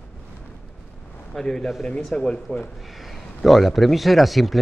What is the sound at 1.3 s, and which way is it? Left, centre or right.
Speech, centre.